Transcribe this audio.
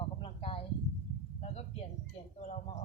ออกกำลังกาย แล้วก็เปลี่ยนตัวเรามา